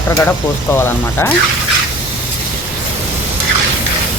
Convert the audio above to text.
కూడా పోసుకోవాలన్నమాట.